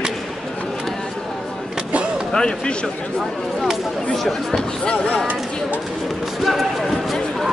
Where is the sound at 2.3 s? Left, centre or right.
Left.